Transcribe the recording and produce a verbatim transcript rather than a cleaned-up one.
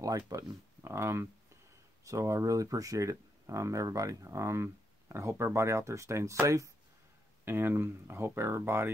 Like button. Um, so I really appreciate it, um, everybody. Um, I hope everybody out there staying safe, and I hope everybody.